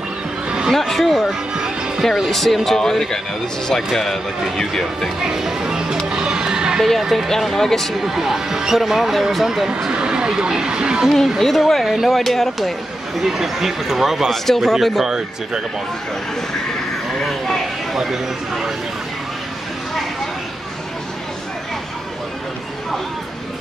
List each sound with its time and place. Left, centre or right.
0.7 s speech: centre
2.3 s speech: centre
5.2 s speech: centre
6.0 s music: centre
6.8 s speech: centre
8.0 s speech: centre
9.8 s speech: centre
11.1 s speech: centre
11.8 s speech: centre
14.3 s speech: centre
15.0 s speech: centre
17.2 s speech: centre